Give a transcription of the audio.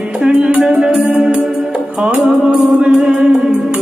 ठंडक ख्वाबों में।